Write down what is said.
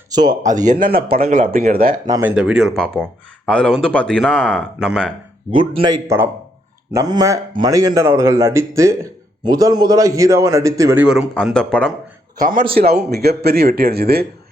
So அது என்னென்ன படங்கள் அப்படிங்கிறத நம்ம இந்த வீடியோவில் பார்ப்போம். அதில் வந்து பார்த்திங்கன்னா நம்ம குட் நைட் படம், நம்ம மணிகண்டன் அவர்கள் நடித்து முதல் முதலாக ஹீரோவாக நடித்து வெளிவரும் அந்த படம் கமர்ஷியலாகவும் மிகப்பெரிய வெற்றி அடைஞ்சுது.